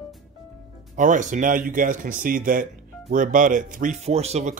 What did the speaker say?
All right, so now you guys can see that we're about at 3/4 of a